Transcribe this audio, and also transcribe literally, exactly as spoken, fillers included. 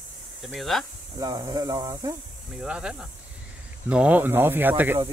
¿Te me ayudas? ¿La, la vas a hacer? ¿Me ayudas a hacerla? No, no, fíjate que...